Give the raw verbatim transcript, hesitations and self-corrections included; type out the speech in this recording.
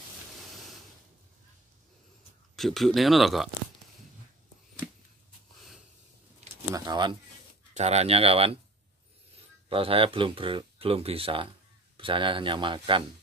Biuk-biuk nih ngono to kok. Nah kawan, caranya kawan. Kalau saya belum ber, belum bisa, bisanya hanya makan.